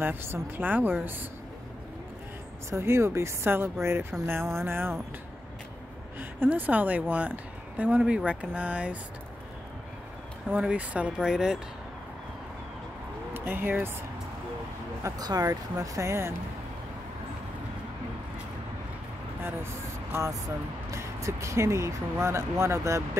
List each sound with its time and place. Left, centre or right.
0.0 s speech: right
2.7 s speech: right
6.1 s a woman's voice: right
10.5 s speech: centre
13.3 s speech: right
15.0 s speech: right
19.4 s speech: right